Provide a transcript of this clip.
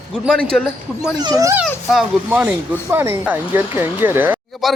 Good morning சொல்லு, good morning சொல்லு. Good morning, good morning. இங்கே இருக்க, இங்கே இரு. இங்கே பாருங்க.